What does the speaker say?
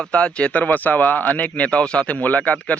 આવતા ચૈતર વસાવા અનેક નેતાઓ સાથે મુલાકાત કરશે.